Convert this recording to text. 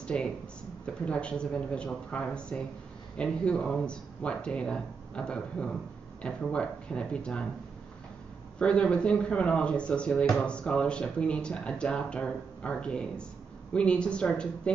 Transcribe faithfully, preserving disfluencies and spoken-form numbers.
States, the protections of individual privacy, and who owns what data about whom, and for what can it be done. Further, within criminology and sociolegal scholarship, we need to adapt our, our gaze. We need to start to think.